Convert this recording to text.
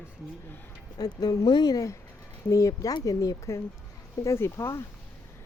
เอามือเลย หนีบย้ายสิหนีบเครื่องมันจังสิพอ